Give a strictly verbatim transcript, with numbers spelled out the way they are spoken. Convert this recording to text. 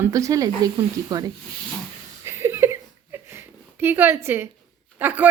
ছেলে দেখুন কি করে। ঠিক হয়েছে। তাকো।